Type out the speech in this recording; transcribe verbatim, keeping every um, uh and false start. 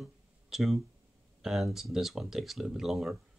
Two, and this one takes a little bit longer.